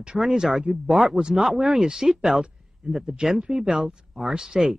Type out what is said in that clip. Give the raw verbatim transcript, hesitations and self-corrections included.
Attorneys argued Bart was not wearing his seatbelt and that the Gen three belts are safe.